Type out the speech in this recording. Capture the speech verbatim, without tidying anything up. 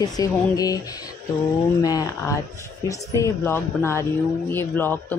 से होंगे। तो मैं आज फिर से व्लॉग बना रही हूँ। ये व्लॉग तो।